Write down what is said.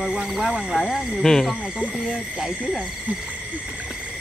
Rồi quăng qua quăng lại á, nhiều khi con này con kia chạy trước rồi.